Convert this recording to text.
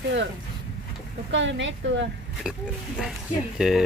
Có mấy tua. Chế.